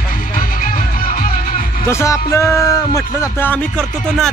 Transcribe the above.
जसं आपलं म्हटलं जातं, आम्ही करतो तो नाद.